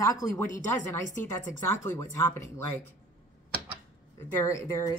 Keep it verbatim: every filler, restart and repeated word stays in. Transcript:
Exactly what he does. And I see that's exactly what's happening. Like there, there is.